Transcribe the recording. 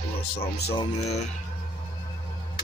A little something, something here.